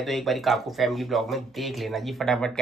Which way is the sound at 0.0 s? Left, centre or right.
Centre.